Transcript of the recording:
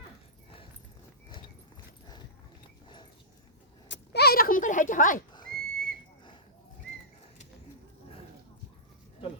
এইরকম করে হাইটে হয়। চলো।